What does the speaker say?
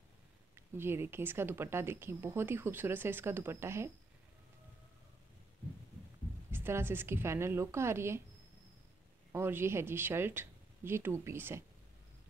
ये देखिए इसका दुपट्टा देखिए, बहुत ही खूबसूरत सा इसका दुपट्टा है। इस तरह से इसकी फाइनल लुक आ रही है। और ये है जी शर्ट, ये 2 पीस है।